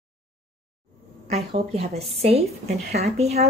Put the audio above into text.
I hope you have a safe and happy Halloween.